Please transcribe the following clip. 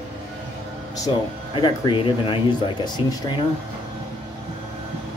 So I got creative and I used like a sink strainer.